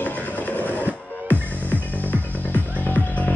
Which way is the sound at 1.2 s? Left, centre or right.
Left.